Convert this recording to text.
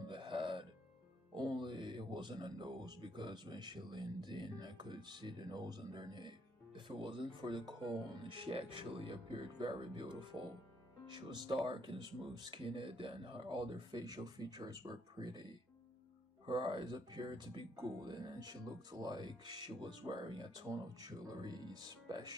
The head. Only it wasn't a nose, because when she leaned in I could see the nose underneath. If it wasn't for the cone, she actually appeared very beautiful. She was dark and smooth-skinned, and her other facial features were pretty. Her eyes appeared to be golden, and she looked like she was wearing a ton of jewelry, especially.